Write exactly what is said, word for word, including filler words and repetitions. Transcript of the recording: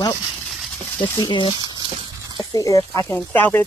Well, let's see if, let's see if I can salvage.